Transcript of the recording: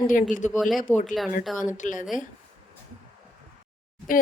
കണ്ടില്ല, ഇതുപോലെ പോട്ടിലാണ് കേട്ടോ വന്നിട്ടുള്ളത്. പിന്നെ.